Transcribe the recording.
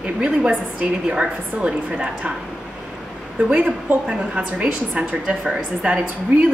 It really was a state-of-the-art facility for that time. The way the Polk Penguin Conservation Center differs is that it's really